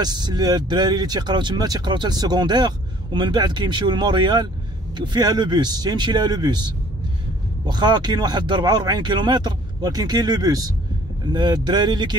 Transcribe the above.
الدراري اللي تيقراو تما تيقراو حتى ال secondaire، ومن بعد كيمشيو لمونريال، فيها le bus، تيمشي لها le bus، واخا كاين واحد 44 كيلومتر ولكن كاين le bus. الدراري اللي.